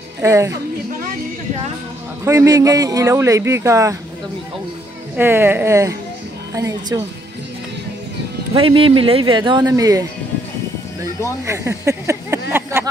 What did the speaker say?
E khawi mi nge i lo lei bik a? E e ani chu. Vai mi mi lei ve dawn ami? Lei dawn lo.